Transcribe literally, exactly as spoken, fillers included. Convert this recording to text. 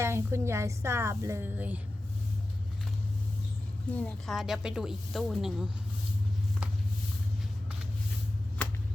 ให้คุณยายทราบเลย นี่นะคะ เดี๋ยวไปดูอีกตู้หนึ่ง